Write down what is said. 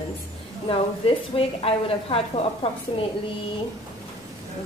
Now this wig I would have had for approximately